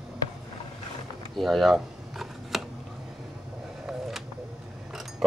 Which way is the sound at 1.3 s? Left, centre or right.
Centre.